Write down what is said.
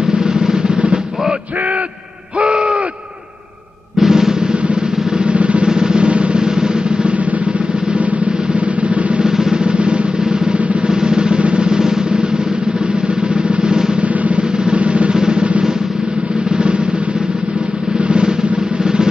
Attention! Hut!